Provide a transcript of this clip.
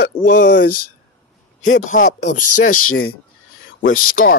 Was hip hop obsession with Scarface?